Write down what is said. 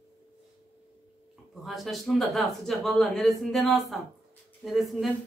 Bu haşhaşlım da daha sıcak vallahi, neresinden alsam, neresinden.